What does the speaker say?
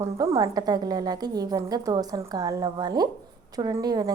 మంట తగిలేలాగా ఈవెన్గా దోశలు కాలనివ్వాలి. చూడండి, ఈ విధంగా.